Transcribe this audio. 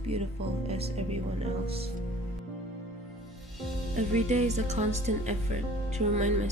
Beautiful as everyone else. Every day is a constant effort to remind